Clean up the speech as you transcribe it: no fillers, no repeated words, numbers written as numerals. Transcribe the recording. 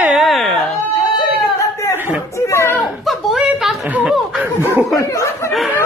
오빠 뭐해, 나도.